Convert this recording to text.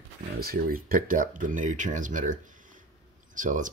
Notice here we've picked up the new transmitter. So let's